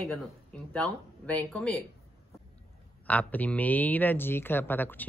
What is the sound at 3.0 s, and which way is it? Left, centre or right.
Speech, centre.